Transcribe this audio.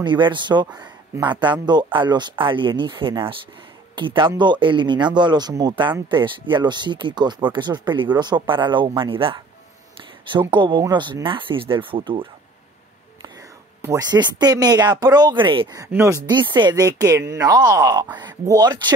Universo matando a los alienígenas, quitando, eliminando a los mutantes y a los psíquicos, porque eso es peligroso para la humanidad. Son como unos nazis del futuro. Pues este megaprogre nos dice de que no, War.